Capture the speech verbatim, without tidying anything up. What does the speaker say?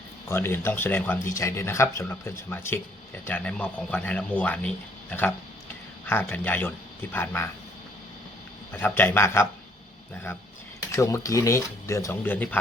ก่อนอื่นต้องแสดงความดีใจด้วยนะครับสำหรับเพื่อนสมาชิกที่อาจารย์ได้มอบของขวัญให้เมื่อวานนี้นะครับ ห้า กันยายนที่ผ่านมา ประทับใจมากครับ นะครับ ช่วงเมื่อกี้นี้เดือน สอง เดือนที่ผ่าน